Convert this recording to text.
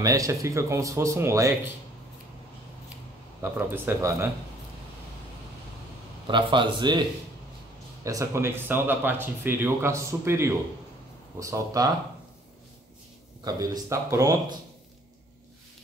Mecha fica como se fosse um leque. Dá para observar, né? Para fazer essa conexão da parte inferior com a superior. Vou soltar. O cabelo está pronto.